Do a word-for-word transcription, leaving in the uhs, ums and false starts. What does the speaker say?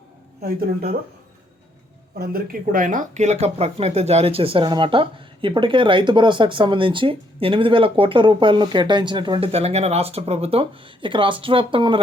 రైతులు ఉంటారో వారందరికీ కూడా ఆయన కీలక ప్రకటన అయితే జారీ చేశారనమాట. ఇప్పటికే రైతు భరోసాకు సంబంధించి ఎనిమిది వేల కోట్ల రూపాయలను కేటాయించినటువంటి తెలంగాణ రాష్ట్ర ప్రభుత్వం ఇక రాష్ట్ర వ్యాప్తంగా ఉన్న.